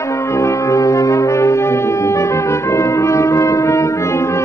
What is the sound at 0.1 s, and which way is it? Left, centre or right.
Brass instrument, left.